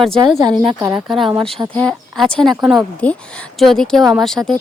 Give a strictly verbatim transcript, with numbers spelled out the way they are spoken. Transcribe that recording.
পর্যায়ে জানি না কারা কারা আমার সাথে আছেন এখনও অবধি। যদি কেউ আমার সাথে।